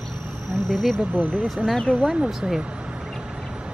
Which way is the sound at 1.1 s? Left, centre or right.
Right.